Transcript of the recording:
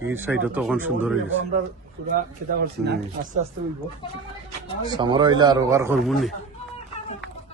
এই সাইডে তখন সুন্দর হয়ে গেছে। আমরা পুরা খেতা পারছি না, আস্তে আস্তে হইব। সামার হইলে আর ওভার করবো নি।